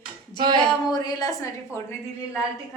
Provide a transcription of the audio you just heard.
जिरा, मोहरी, लसणाची फोडणी दिली, लाल तिखट.